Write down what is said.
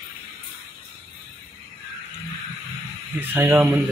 ये साईं बाबा मंदिर।